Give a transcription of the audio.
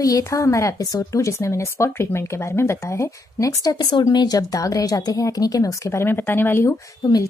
तो ये था हमारा एपिसोड 2 जिसमें मैंने स्पॉट ट्रीटमेंट के बारे में बताया है। नेक्स्ट एपिसोड में जब दाग रह जाते हैं एक्ने के, मैं उसके बारे में बताने वाली हूँ। तो मिलती